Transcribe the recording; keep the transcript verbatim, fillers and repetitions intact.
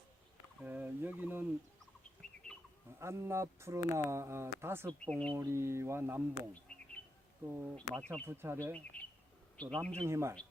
에, 여기는 안나푸르나 다섯 봉우리와 남봉, 또 마차푸차레, 또 람중히말.